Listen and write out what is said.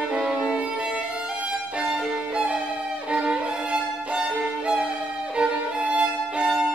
(no speech)